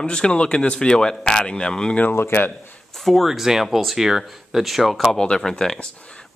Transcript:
I'm just going to look in this video at adding them. I'm going to look at four examples here that show a couple different things.